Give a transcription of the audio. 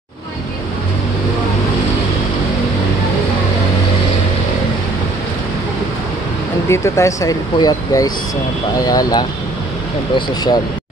Andito tayo sa El Puyat guys, sa Paayala. Siyempre social.